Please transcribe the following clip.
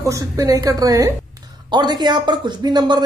Question पे नहीं cut रहे हैं। और देखिए यहाँ पर कुछ भी नंबर।